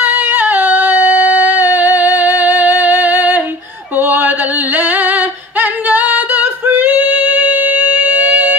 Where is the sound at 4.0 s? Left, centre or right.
Right.